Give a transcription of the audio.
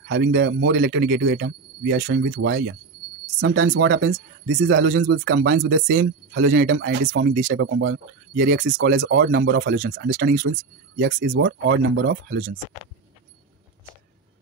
Having the more electronegative atom, we are showing with YN. Sometimes what happens, this is halogens which combines with the same halogen atom and it is forming this type of compound. Here X is called as odd number of halogens. Understanding, students? X is what? Odd number of halogens.